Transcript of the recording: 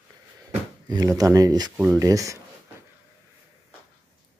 এ হলো তানের school dress.